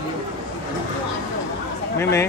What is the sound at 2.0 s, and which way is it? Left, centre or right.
Speech, centre.